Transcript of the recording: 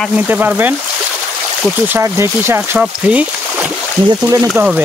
শাক নিতে পারবেন, কচু শাক, ঢেঁকি শাক সব ফ্রি, নিজে তুলে নিতে হবে।